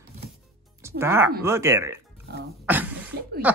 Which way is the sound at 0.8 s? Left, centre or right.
Centre.